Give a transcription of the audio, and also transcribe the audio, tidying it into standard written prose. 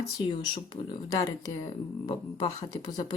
Щоб вдарити, бахати по Запоріжжю.